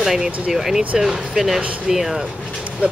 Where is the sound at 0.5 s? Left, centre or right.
Centre.